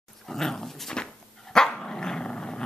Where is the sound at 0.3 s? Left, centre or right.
Centre.